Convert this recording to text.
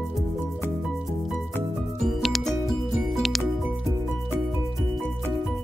(no speech)